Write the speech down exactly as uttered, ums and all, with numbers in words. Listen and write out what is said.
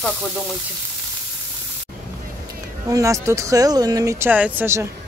Как вы думаете? У нас тут Хэллоуин намечается же.